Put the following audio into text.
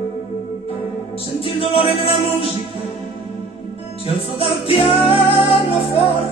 Sentì il dolore nella musica, si alzò dal pianoforte.